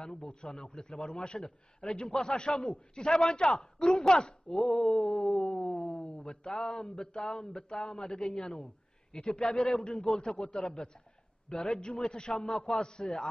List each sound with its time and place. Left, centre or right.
0.1 s a man's voice: left
1.8 s a man's voice: centre
2.1 s a man's voice: left
10.2 s a man's voice: left